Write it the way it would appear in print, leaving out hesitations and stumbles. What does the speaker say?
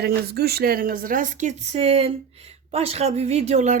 Güçleriniz rast gitsin. Başka bir videolar.